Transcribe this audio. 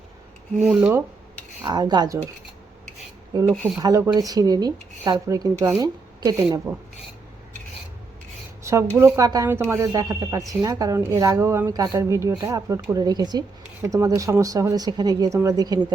মূলো আর গাজর। এগুলো খুব ভালো করে ছিঁড়ে নিই, তারপরে কিন্তু আমি কেটে নেব। সবগুলো কাটা আমি তোমাদের দেখাতে পারছি না, কারণ এর আগেও আমি কাটার ভিডিওটা আপলোড করে রেখেছি। তো তোমাদের সমস্যা হলে সেখানে গিয়ে তোমরা দেখে নিতে।